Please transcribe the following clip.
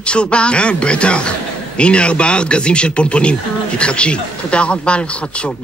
צ'ובה? בטח. הנה 4 ארגזים של פונפונים. תתחדשי. תודה רבה לך, צ'ובה.